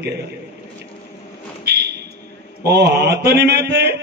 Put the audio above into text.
और हाथन में ते।